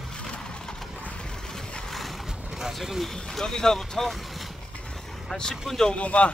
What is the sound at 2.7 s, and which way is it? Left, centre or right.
Speech, centre.